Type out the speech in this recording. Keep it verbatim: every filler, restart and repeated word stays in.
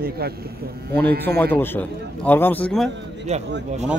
O'n ikki so'm aytilishi. Arg'am sizgimi? Yo'q, u boshqa. Buni.